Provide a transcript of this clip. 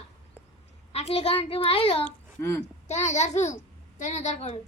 આટલી ગણતરીમાં આવી લો. 3000 શું, 3000 કરું.